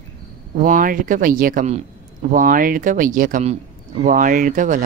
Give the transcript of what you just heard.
வாழ்க வையகம், வாழ்க வையகம், வாழ்க வளம்.